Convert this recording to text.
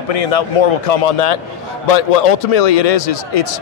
And that more will come on that. But what ultimately it is, is it's